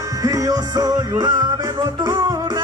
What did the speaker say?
Y yo soy una ave nocturna.